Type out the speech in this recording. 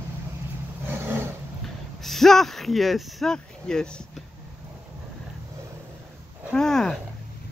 Zachtjes, zachtjes. Ah.